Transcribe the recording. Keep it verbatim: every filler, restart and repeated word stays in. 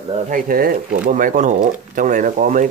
thay thế của bơm máy con hổ. Trong này nó có mấy.